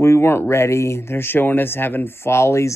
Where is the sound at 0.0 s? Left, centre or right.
Left.